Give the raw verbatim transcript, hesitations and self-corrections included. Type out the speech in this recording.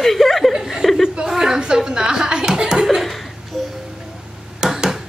He's poking himself in the eye.